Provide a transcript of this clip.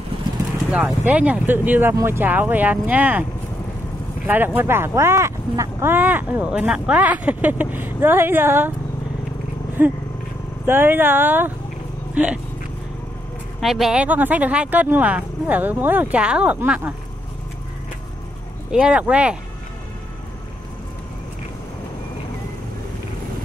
Giỏi thế nhỉ, tự đi ra mua cháo về ăn nhá. Lao động vất vả quá, nặng quá, ôi dồi ôi, nặng quá. Rồi bây giờ. Rồi bây giờ. Ngày bé con còn xách được 2 cân cơ mà. Giờ mỗi hộp cháo hoặc nặng à. Đi lao động đây.